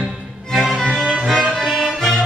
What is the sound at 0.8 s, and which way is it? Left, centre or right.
Music, centre.